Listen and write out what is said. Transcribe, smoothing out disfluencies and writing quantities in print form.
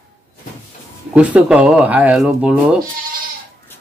कुछ तो कहो, हाय हेलो बोलो।